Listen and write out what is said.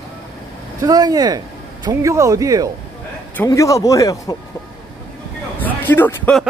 최 사장님, 종교가 어디예요? 네? 종교가 뭐예요? 기독교. 기독교.